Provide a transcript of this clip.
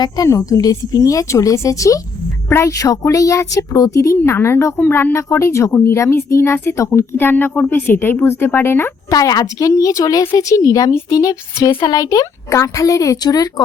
একটা নতুন রেসিপি নিয়ে চলে এসেছি। প্রায় সকলেই আছে প্রতিদিন নানান রকম রান্না করে, যখন নিরামিষ দিন আসে তখন কি রান্না করবে সেটাই বুঝতে পারে না। তাই আজকে নিয়ে চলে এসেছি নিরামিষ দিনে স্পেশাল আইটেম কাঁঠালের এঁচোড়ের।